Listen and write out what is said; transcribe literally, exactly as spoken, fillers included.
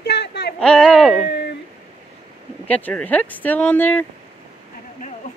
Got my Oh. worm. Got your hook still on there? I don't know.